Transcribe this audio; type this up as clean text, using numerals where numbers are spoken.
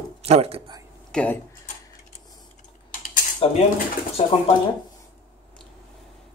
A ver qué hay. También se acompaña.